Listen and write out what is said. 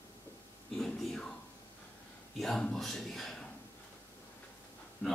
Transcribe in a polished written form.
Y él dijo, y ambos se dijeron: No.